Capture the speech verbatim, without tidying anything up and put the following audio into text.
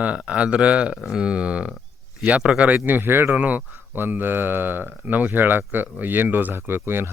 ಆದ್ರೆ ಯಾವ ಪ್ರಕಾರ ಐತಿ ನೀವು ಹೇಳ್ರೂ ಒಂದು ನಮಗೆ ಹೇಳಕ್ಕೆ ಏನು ಡೋಸ್ ಹಾಕಬೇಕು, ಏನು.